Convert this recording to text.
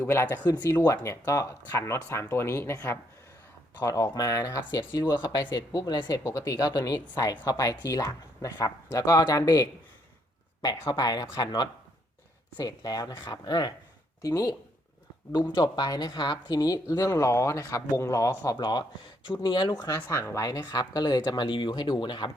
เวลาจะขึ้นซี่ลวดเนี่ยก็ขันน็อต3ตัวนี้นะครับ ถอดออกมานะครับ เสียบซี่ลวดเข้าไปเสร็จปุ๊บอะไรเสร็จปกติก็เอาตัวนี้ใส่เข้าไปทีหลังนะครับ แล้วก็เอาจานเบรก แปะเข้าไปนะครับขันน็อต เสร็จแล้วนะครับ ทีนี้ ดุมจบไปนะครับ ทีนี้เรื่องล้อนะครับ วงล้อขอบล้อ ชุดนี้ลูกค้าสั่งไว้นะครับ ก็เลยจะมารีวิวให้ดูนะครับ